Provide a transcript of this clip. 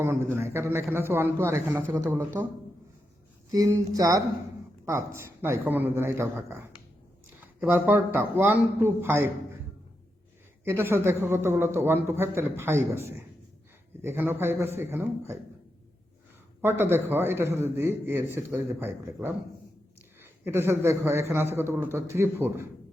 Common বিন্দু নাই, কারণ এখানে আছে 1 2 আর এখানে আছে কত বলতো? 3 4 5, নাই, কমন বিন্দু নাই, এটাও ফাঁকা। এবার পরটা 1 2 5, এটার সাথে দেখো কত বলতো? 1 2 5, তাহলে 5 আছে, এখানেও 5 আছে, এখানেও 5। পরটা দেখো, এটার সাথে যদি এর সেট করে যে 5 লিখলাম, এটার সাথে দেখো এখানে আছে কত বলতো? 3 4।